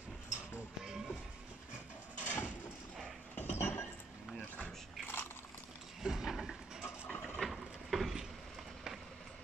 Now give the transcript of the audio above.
Nie mieszczą się.